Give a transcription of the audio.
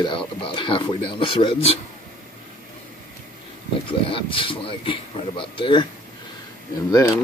Out about halfway down the threads, like that, like right about there. And then